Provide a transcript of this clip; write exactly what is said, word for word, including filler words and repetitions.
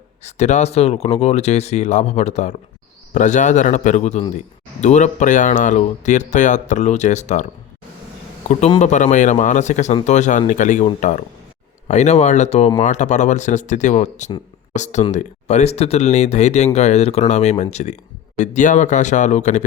స్థిరాస్తులు కొనుగోలు చేసి లాభపడతారు. ప్రజాదరణ పెరుగుతుంది. దూర ప్రయాణాలు, తీర్థయాత్రలు చేస్తారు. కుటుంబపరమైన మానసిక సంతోషాన్ని కలిగి ఉంటారు. అయిన వాళ్లతో మాట పడవలసిన స్థితి వస్తుంది. పరిస్థితుల్ని ధైర్యంగా ఎదుర్కొనడమే మంచిది. విద్యావకాశాలు కనిపి.